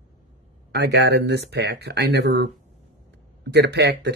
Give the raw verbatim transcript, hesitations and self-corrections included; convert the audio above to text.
I got in this pack. I never get a pack that